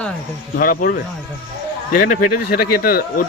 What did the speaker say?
ধরা পড়বে? যেখানে ফেটেছে সেটা কি এটা?